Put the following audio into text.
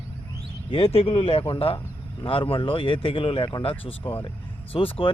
ఏ తెగులు లేకుండా నారుమడిలో ఏ తెగులు లేకుండా చూసుకోవాలి. చూసుకొని.